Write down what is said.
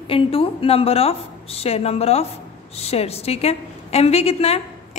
Into number of shares, ठीक है। MV कितना है?